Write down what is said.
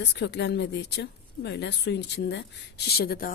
Köklenmediği için böyle suyun içinde şişede daha.